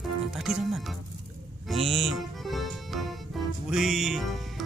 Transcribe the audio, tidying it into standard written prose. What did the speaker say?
Yang tadi teman-teman. Nih. Wih.